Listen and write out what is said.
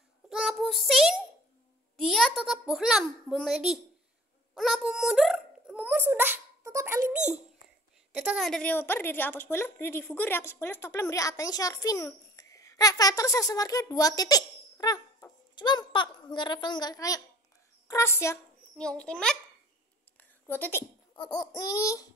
Untuk lampu sein dia tetap bohlam, belum LED. Lampu mundur sudah tetap LED. Datang dari wiper, dari apa spoiler, dari diffuser, dari apa spoiler, top lamp, dari atasnya shark fin. Reflektor sesuatu 2 titik. Cuma 4, nggak reflektor, nggak kayak keras ya. Ini ultimate 2 titik. Oh, ini.